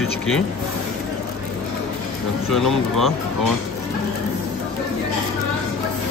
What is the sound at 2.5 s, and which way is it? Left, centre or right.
Speech, centre.